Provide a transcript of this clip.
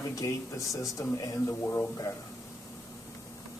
Navigate the system and the world better.